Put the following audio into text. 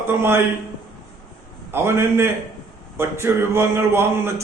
മാത്രമായി അവൻ എന്നെ ഭക്ഷ്യവിഭവങ്ങൾ വാങ്ങുന്ന.